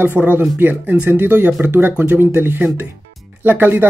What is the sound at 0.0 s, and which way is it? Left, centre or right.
Speech, right.